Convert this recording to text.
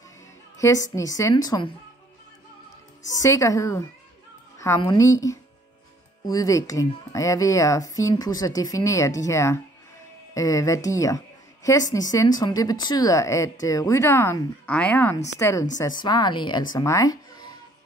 Hesten i centrum, sikkerhed, harmoni, udvikling. Og jeg er ved at finpudse og definere de her værdier. Hesten i centrum, det betyder, at rytteren, ejeren, staldens ansvarlige, altså mig,